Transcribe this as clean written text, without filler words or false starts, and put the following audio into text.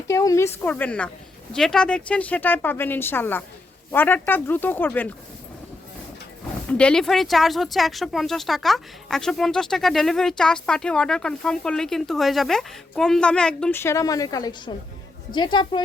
কেউ মিস করবেন না, যেটা দেখছেন সেটাই পাবেন ইনশাল্লাহ। অর্ডারটা দ্রুত করবেন। ডেলিভারি চার্জ হচ্ছে 150 টাকা। 150 টাকা ডেলিভারি চার্জ পাঠিয়ে অর্ডার কনফার্ম করলেই কিন্তু হয়ে যাবে। কম দামে একদম সেরা মানের কালেকশন, যেটা।